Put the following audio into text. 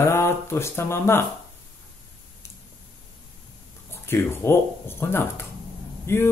らーっとしたまま呼吸法を行うという。